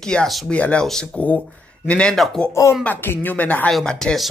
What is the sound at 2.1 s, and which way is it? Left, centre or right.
Speech, centre.